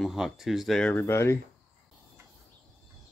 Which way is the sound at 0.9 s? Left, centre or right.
Left.